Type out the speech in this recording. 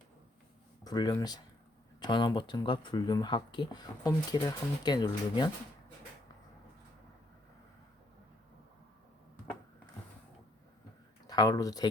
볼륨 전원 버튼과 볼륨 핫키, 홈키를 함께 누르면 다운로드.